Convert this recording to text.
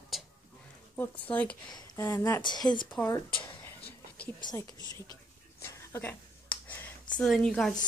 Looks like, and that's his part. It keeps like shaking. Okay. So then you got